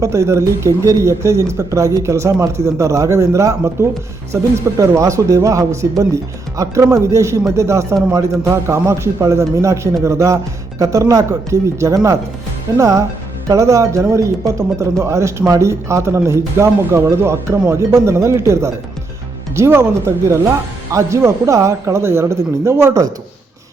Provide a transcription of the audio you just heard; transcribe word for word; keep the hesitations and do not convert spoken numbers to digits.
ಇಪ್ಪತ್ತೈದರಲ್ಲಿ Kengeri exercise inspector ಆಗಿ ಕೆಲಸ ಮಾಡ್ತಿದ್ದಂಥ ರಾಘವೇಂದ್ರ ಮತ್ತು ಸಬ್ ಇನ್ಸ್ಪೆಕ್ಟರ್ ವಾಸುದೇವ ಹಾಗೂ ಸಿಬ್ಬಂದಿ ಅಕ್ರಮ ವಿದೇಶಿ ಮದ್ಯ ದಾಸ್ತಾನು ಮಾಡಿದಂತಹ ಕಾಮಾಕ್ಷಿ ಪಾಳ್ಯದ ಮೀನಾಕ್ಷಿ ನಗರದ ಖತರ್ನಾಕ್ ಕೆ ವಿ ಜಗನ್ನಾಥ್ ಅನ್ನ ಕಳೆದ ಜನವರಿ ಇಪ್ಪತ್ತೊಂಬತ್ತರಂದು ಅರೆಸ್ಟ್ ಮಾಡಿ ಆತನನ್ನು ಹಿಗ್ಗಾಮುಗ್ಗ ಹೊಡೆದು ಅಕ್ರಮವಾಗಿ ಬಂಧನದಲ್ಲಿಟ್ಟಿರ್ತಾರೆ. ಜೀವ ಒಂದು ತೆಗೆದಿರಲ್ಲ, ಆ ಜೀವ ಕೂಡ ಕಳೆದ ಎರಡು ತಿಂಗಳಿಂದ ಹೊರಟೋಯ್ತು.